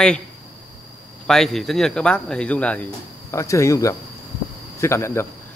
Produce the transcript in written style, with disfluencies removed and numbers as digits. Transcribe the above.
Quay thì tất nhiên là các bác hình dung là thì các bác chưa hình dung được, chưa cảm nhận được.